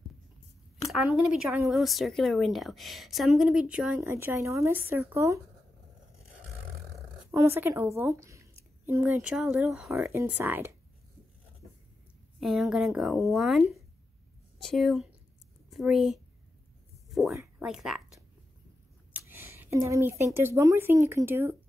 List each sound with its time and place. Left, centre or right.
0.9 s speech: centre
7.2 s a woman's voice: centre
12.4 s speech: centre